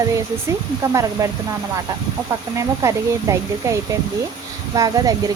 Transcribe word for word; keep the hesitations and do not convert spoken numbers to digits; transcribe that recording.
అది వేసేసి ఇంకా మరగబెడుతున్నాను అనమాట. ఒక పక్కనేమో కర్రీ దగ్గరికి అయిపోయింది, బాగా దగ్గరికి.